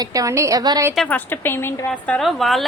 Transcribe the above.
అండి. ఎవరైతే first payment వేస్తారో వాళ్ళ.